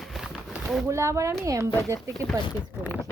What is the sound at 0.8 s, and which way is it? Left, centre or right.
Speech, right.